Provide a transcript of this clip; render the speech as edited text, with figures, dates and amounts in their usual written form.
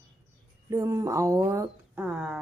ลืมเอา